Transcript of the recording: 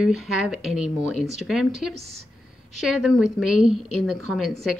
You have any more Instagram tips? Share them with me in the comment section.